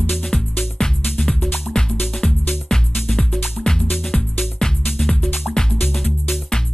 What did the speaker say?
(no speech)